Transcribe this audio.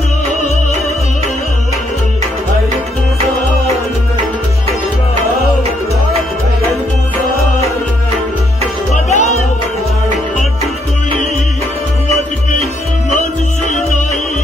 (no speech)